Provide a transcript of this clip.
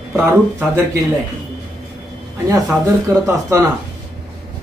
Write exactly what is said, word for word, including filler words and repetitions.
प्रारूप सादर केलेला आहे आणि हा सादर करत असताना.